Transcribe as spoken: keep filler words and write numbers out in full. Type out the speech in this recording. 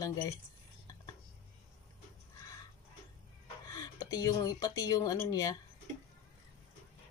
Lang guys. Pati yung pati yung ano niya.